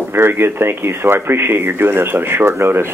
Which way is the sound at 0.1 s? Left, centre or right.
Right.